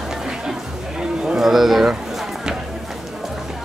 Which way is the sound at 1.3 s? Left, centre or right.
Centre.